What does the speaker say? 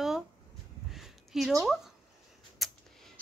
Hero.